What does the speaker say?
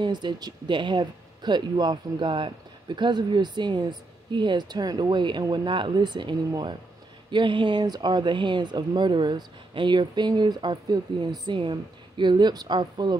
That have cut you off from God. Because of your sins, he has turned away and will not listen anymore. Your hands are the hands of murderers, and your fingers are filthy in sin. Your lips are full of